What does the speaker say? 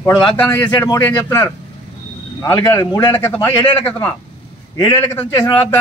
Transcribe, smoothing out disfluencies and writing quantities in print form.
వాడు వాగ్దానం చేశాడు మోడీ అని చెప్తున్నారు. 4 ఏళ్ల, 3 ఏళ్ల క్రితమా, 7 ఏళ్ల క్రితమా? 7 ఏళ్ల క్రితం చేసిన వాగ్దానం.